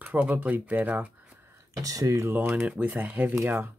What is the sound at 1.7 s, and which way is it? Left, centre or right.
Speech, right.